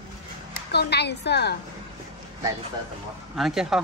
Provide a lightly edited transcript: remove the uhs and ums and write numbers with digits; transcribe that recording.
កូន dinosaur។ Dinosaur សមុទ្រ អានេះគេហោះ។